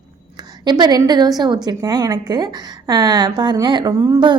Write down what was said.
இப்போ 2 தோசை ஊற்றிருக்கேன் எனக்கு. பாருங்கள், ரொம்ப.